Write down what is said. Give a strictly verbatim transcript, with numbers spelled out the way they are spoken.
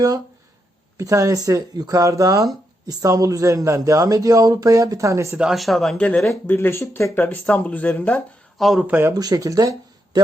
Bir tanesi yukarıdan İstanbul üzerinden devam ediyor Avrupa'ya. Bir tanesi de aşağıdan gelerek birleşip tekrar İstanbul üzerinden Avrupa'ya bu şekilde.